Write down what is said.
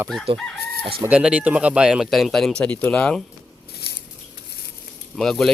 Tapos ito. Mas maganda dito mga kabayan, magtanim-tanim sa dito ng mga gulay.